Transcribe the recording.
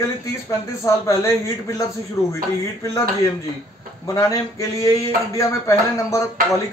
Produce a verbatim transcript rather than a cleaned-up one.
तीस पैंतीस साल पहले हीट पिलर से शुरू हुई थी। Heat pillar G M G बनाने के लिए ये इंडिया में पहले नंबर वाली।